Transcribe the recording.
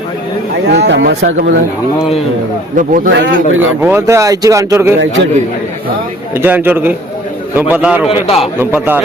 തമാശാക്കുമ്പോ പോത്ത് അയച്ച് കാണിച്ചു കൊടുക്ക്, അയച്ച് കാണിച്ചു കൊടുക്ക്. 36 രൂപ, 36.